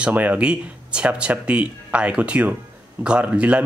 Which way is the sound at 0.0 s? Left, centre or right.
Centre.